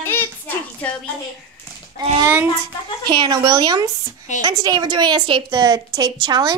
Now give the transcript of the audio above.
It's Tookey Toby. And Hannah Williams. Hey. And today we're doing Escape the Tape Challenge.